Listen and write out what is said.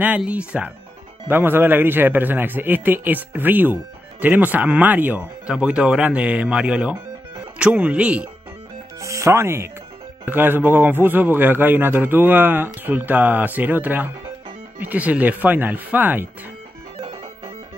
Analizar. Vamos a ver la grilla de personajes. Este es Ryu. Tenemos a Mario. Está un poquito grande Mariolo. Chun-Li. Sonic. Acá es un poco confuso porque acá hay una tortuga. Resulta ser otra. Este es el de Final Fight.